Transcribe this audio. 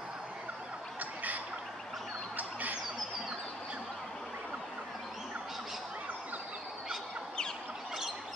(no speech)